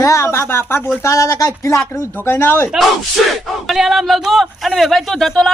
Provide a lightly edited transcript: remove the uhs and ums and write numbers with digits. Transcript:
બાપા બોલતા હતા કઈ લાકડું ધોકાઈ ના હોય. તમે આલામ લઉં છું અને ભાઈ તું જતો.